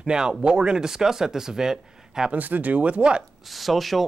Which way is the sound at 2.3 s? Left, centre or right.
Right.